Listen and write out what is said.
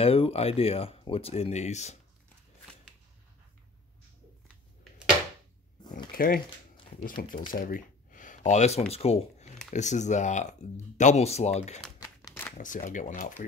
No idea what's in these. Okay, this one feels heavy. Oh, this one's cool. This is the double slug. Let's see, I'll get one out for you.